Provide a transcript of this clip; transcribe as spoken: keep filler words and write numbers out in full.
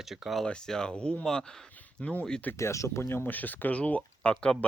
Чекалася гума. Ну і таке, що по ньому ще скажу, А К Б.